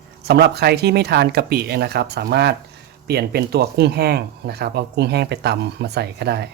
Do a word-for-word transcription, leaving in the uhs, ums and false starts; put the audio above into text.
สำหรับใครที่ไม่ทานกะปินะครับ สามารถเปลี่ยนเป็นตัวกุ้งแห้งนะครับ เอากุ้งแห้งไปตำมาใส่ก็ได้